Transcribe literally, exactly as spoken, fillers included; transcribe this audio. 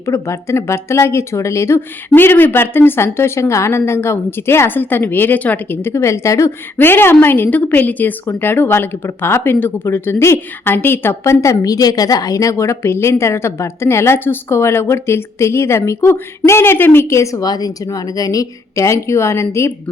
ఎప్పుడు భర్తని భర్తలాగే చూడలేదు. మీరు మీ భర్తని సంతోషంగా ఆనందంగా ఉంచితే అసలు తను వేరే చోటకి ఎందుకు వెళ్తాడు? వేరే అమ్మాయిని ఎందుకు పెళ్లి చేసుకుంటాడు? వాళ్ళకి ఇప్పుడు పాప ఎందుకు పుడుతుంది? అంటే ఈ తప్పంతా మీదే కదా. అయినా కూడా పెళ్ళైన తర్వాత భర్తని ఎలా చూసుకోవాలో కూడా తెలి తెలియదా మీకు? నేనైతే మీ case వాదించను Anagani, thank you Anandi.